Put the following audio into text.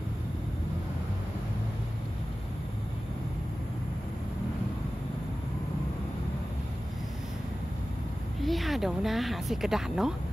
นี่ค่ะเดี๋ยวนะหาเศษกระดาษเนาะ